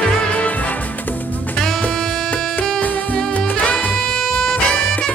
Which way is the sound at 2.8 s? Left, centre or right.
Left.